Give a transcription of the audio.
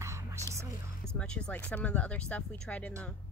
As much as like some of the other stuff we tried in the